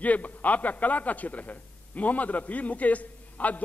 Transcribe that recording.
ये आपका कला का क्षेत्र है। मोहम्मद रफी, मुकेश, आज।